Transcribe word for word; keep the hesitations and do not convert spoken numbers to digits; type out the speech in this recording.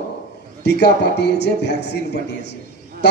টিকা পাঠিয়েছে, ভ্যাকসিন পাঠিয়েছে।